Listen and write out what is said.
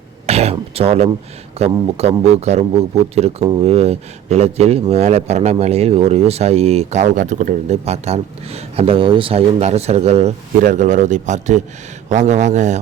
சோளம், கம்பு, கரும்பு பூத்திருக்கும் நிலத்தில் மேலே பரண மேலையில் ஒரு விவசாயி காவல் காத்து கொண்டிருந்ததை பார்த்தான். அந்த விவசாயியும் அரசர்கள் வீரர்கள் வருவதை பார்த்து, வாங்க வாங்க.